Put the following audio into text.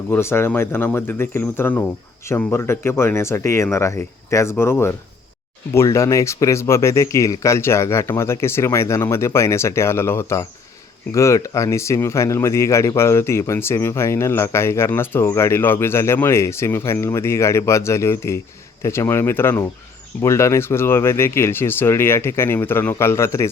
गुरसाळे मैदानामध्ये देखील मित्रांनो 100% पळण्यासाठी येणार आहे. त्याचबरोबर बुलढाणा एक्सप्रेस बाब्या देखील कालच्या घाटमाता केसरी मैदानामध्ये पळण्यासाठी आलेला होता. गट आणि सेमीफायनलमध्ये ही गाडी पळाली होती, पण सेमीफायनलला काही कारणास्तव गाडी लॉबी झाल्यामुळे सेमीफायनलमध्ये ही गाडी बाद झाली होती. त्याच्यामुळे मित्रांनो, बुलढाणा एक्सप्रेस बाब्या देखील शिरसर्डी या ठिकाणी मित्रांनो काल रात्रीच.